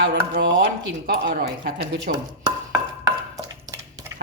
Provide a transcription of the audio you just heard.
าวร้อนๆกินก็อร่อยค่ะท่านผู้ชม